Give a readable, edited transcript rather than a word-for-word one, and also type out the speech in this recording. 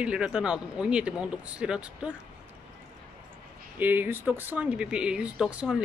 Liradan aldım. 17 mi 19 lira tuttu. 190 gibi bir 190.